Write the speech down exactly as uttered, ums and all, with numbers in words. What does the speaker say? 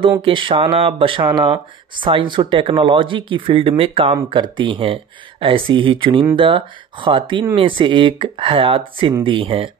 के शाना बशाना साइंस और टेक्नोलॉजी की फील्ड में काम करती हैं। ऐसी ही चुनिंदा ख़वातीन में से एक हयात सिंधी हैं।